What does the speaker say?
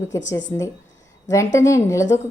చేసింది. వెంటనే నిలదొక్కు.